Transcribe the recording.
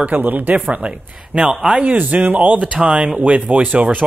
A little differently. Now, I use Zoom all the time with VoiceOver, so